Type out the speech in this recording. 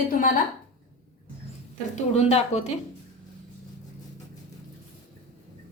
तुम्हाला तर तोडून दाखवते.